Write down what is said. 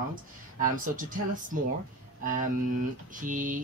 So to tell us more, he